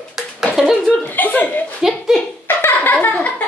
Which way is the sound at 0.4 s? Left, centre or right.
Centre.